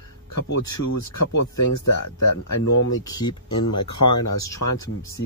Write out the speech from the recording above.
Couple of tools, couple of things that I normally keep in my car, and I was trying to see